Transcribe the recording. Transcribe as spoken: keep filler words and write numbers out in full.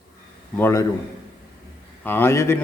വളരും. ആയതിൽ.